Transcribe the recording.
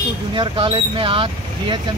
Junior college में आज GHM।